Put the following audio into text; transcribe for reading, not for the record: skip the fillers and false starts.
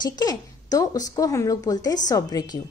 ठीक है, तो उसको हम लोग बोलते हैं सोब्रिक्यू।